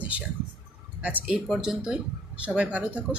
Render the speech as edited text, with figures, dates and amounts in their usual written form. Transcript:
আজ এই পর্যন্তই। সবাই ভালো থাকো।